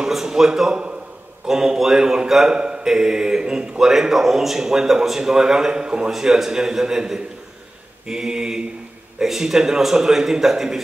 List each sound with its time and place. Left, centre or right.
0.1 s speech: centre
6.1 s speech: centre